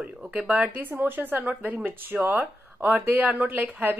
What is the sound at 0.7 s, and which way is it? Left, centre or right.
A woman's voice, right.